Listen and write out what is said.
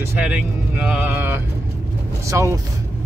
Just heading south.